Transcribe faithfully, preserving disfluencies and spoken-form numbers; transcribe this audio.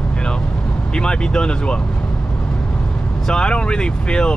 You know, he might be done as well. So I don't really feel